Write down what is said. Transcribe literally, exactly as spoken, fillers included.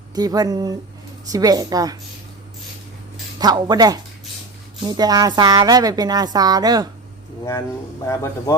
ที่เพิ่นสิแบกอะ เฒ่าบ่ได้ มีแต่อาสาได้ไปเป็นอาสาเด้อ งานมาเบิดบ่.